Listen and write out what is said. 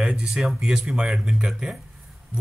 है जिसे हम phpMyAdmin कहते हैं।